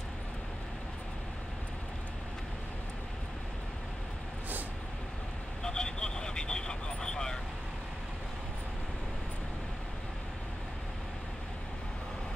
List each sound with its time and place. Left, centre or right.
5.6 s vehicle: centre